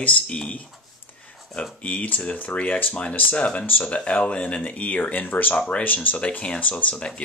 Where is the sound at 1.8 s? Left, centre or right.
Left.